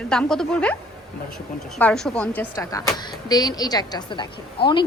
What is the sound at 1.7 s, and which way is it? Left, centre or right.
Speech, centre.